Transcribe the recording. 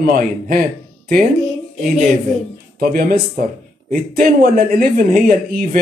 9، ها، 10، 11. طب يا مستر، ال 10 ولا ال 11 هي ال even؟